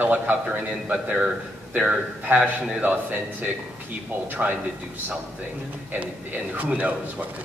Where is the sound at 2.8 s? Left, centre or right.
Right.